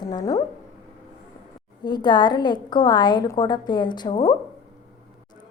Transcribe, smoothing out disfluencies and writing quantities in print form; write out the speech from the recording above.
ఈ గారెలు ఎక్కువ ఆయిల్ కూడా పీల్చవు.